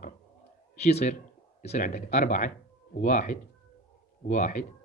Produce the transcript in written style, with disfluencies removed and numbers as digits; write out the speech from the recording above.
شو يصير؟ يصير عندك 4 1 1.